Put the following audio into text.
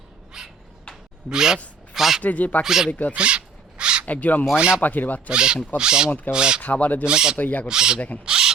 Viewers, ফার্স্টে যে পাখিটা দেখতে পাচ্ছেন একজোড়া ময়না পাখির বাচ্চা। দেখেন কত চমৎকার, ওরা খাবারের জন্য কত ইয়া করতেছে দেখেন।